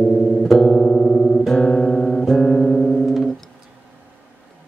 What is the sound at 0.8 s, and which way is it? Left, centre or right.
Music, centre.